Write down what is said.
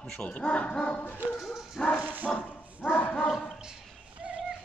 Olduk.